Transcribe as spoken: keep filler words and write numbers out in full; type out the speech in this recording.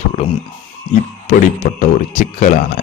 இப்படிப்பட்ட ஒரு சிக்கலான.